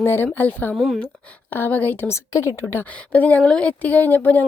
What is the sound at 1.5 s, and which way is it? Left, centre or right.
Speech, left.